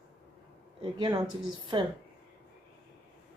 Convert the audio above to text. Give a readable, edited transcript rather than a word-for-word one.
Again until it's firm.